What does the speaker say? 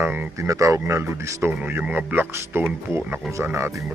Tinatawag na lodestone o yung mga black stone po na kung saan na ating